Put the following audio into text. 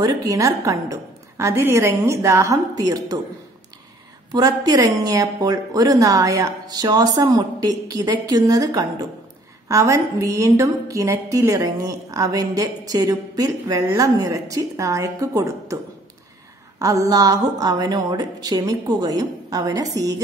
ഒരു കിണർ കണ്ടു. അതിലിറങ്ങി ദാഹം തീർത്തു. പുറത്തിറങ്ങിയപ്പോൾ ഒരു നായ ശ്വാസം മുട്ടി കിതയ്ക്കുന്നത് കണ്ടു. അവൻ വീണ്ടും കിണറ്റിലിറങ്ങി അവന്റെ ചെരുപ്പിൽ വെള്ളം നിറച്ച് നായക്ക് കൊടുത്തു. അല്ലാഹു അവനോട് ക്ഷമിക്കുകയും അവനെ